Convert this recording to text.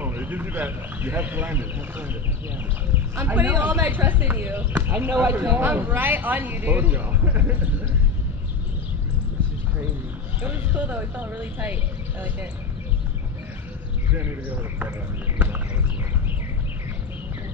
It gives you that, you have to land it, you have to land it, you have to land it. I'm putting all my trust in you. I know I can. I'm right on you, dude. Both y'all. This is crazy. It was cool though, it felt really tight. I like it. I need to get a little tighter on you.